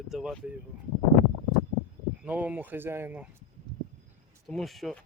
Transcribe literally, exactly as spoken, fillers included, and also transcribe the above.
Віддавати його новому хазяїну, тому що.